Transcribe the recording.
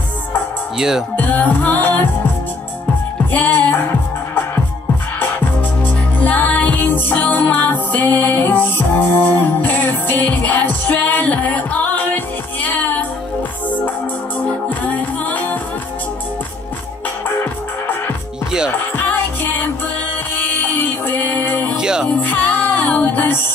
Yeah. The heart, yeah. Lying to my face, perfect abstract like art, yeah. Like art. Yeah. I can't believe it. Yeah. How the